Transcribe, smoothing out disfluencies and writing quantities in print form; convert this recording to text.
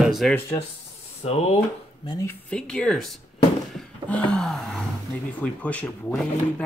Because there's just so many figures. Maybe if we push it way back.